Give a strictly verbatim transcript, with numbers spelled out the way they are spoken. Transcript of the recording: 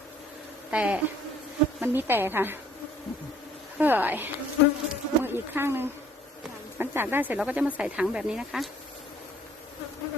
แต่มันมีแต่ค่ะ เฮ้ย มืออีกข้างหนึ่ง หลังจากได้เสร็จเราก็จะมาใส่ถังแบบนี้นะคะ